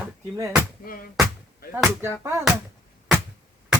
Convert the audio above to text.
ทีมเลยนะ ถ้าหลุดจากป้านะ